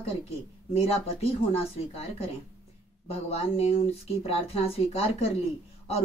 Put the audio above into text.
करके मेरा पति होना स्वीकार करें। भगवान ने उसकी प्रार्थना स्वीकार कर ली और।